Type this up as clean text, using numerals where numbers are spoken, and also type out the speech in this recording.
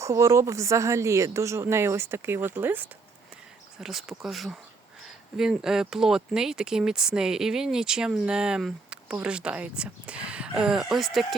Хвороб взагалі. Дуже в неї ось такий от лист. Зараз покажу. Він плотний, такий міцний, і він нічим не повреждається. Ось такий.